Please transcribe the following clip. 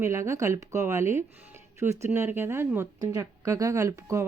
ఇలాగా కలుపుకోవాలి. చూస్తున్నారు కదా, మొత్తం చక్కగా కలుపుకోవాలి.